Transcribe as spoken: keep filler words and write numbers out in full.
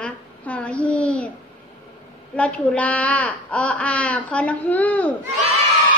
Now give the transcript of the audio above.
หอหีบ รอจุฬาออ่างคอนฮูก